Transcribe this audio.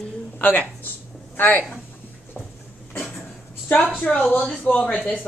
Okay. All right. Structural, we'll just go over it this way.